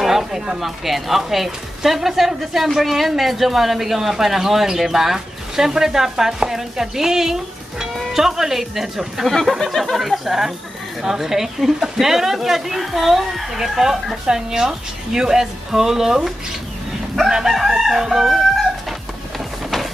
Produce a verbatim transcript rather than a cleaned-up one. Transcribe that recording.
Okay, pamangkin. Okay. Siyempre, sir, December ngayon, medyo malamig ang mga panahon, di ba? Siyempre, dapat meron ka ding chocolate na joke. Chocolate siya. Okay. Meron ka din pong, sige po, buksan nyo, U S Polo. Na nagpo-polo.